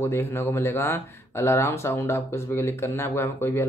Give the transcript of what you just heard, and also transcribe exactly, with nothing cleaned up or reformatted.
देखने को मिलेगा अलार्म साउंड, आपको इस पर क्लिक करना है। आपको यहाँ पे कोई भी।